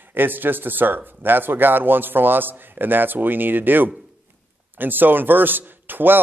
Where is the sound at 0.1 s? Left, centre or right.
Right.